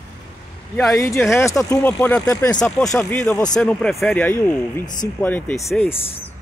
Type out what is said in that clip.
E aí, de resto, a turma pode até pensar, poxa vida, você não prefere aí o 2546?